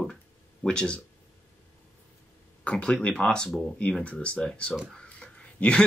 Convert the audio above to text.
which is completely possible even to this day. So you